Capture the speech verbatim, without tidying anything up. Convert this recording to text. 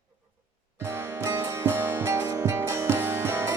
(no speech)